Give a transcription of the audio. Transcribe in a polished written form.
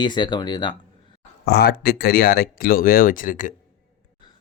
சேர்க்க வேண்டியது தான். ஆட்டுக்கறி 1/2 கிலோ வேக வச்சுருக்கு.